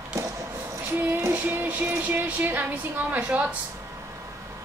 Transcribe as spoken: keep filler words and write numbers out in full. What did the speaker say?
Shit, shit, shit, shit, shit. I'm missing all my shots.